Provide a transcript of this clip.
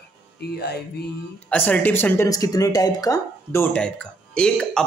TIV। Assertive sentence कितने type का? दो टाइप का। एक।